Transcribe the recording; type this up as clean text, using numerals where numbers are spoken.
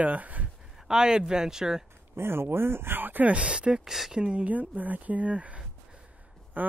I adventure. Man, what kind of sticks can you get back here?